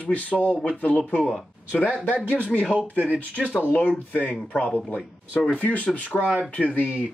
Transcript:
We saw with the Lapua. So that gives me hope that it's just a load thing, probably. So if you subscribe to the